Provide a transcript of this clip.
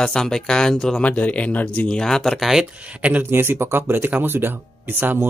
Sampaikan terutama dari energinya, terkait energinya si Pekok, berarti kamu sudah bisa